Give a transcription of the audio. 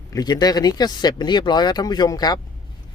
Legender คันนี้ก็เสร็จเป็นที่เรียบร้อยครับท่านผู้ชมครับ